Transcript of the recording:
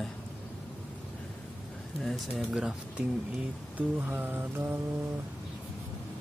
Nah, saya grafting itu halal.